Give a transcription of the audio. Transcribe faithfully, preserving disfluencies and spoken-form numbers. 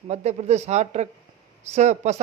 मध्य प्रदेश हा ट्रकसह पसार.